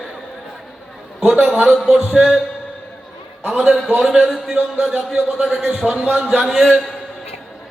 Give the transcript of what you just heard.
গোটা ভারতবর্ষে আমাদের গর্বের তিরঙ্গা জাতীয় পতাকাকে সম্মান জানিয়ে।